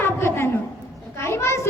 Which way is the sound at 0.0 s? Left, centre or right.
Left.